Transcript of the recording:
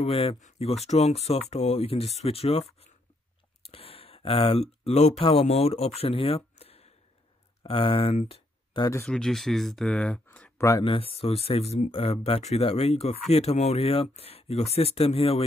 Where you got strong, soft, or you can just switch it off. Low power mode option here, and that just reduces the brightness, so it saves battery that way. You got theater mode here, you got system here where